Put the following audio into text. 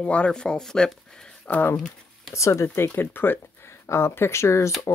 Waterfall flip so that they could put pictures.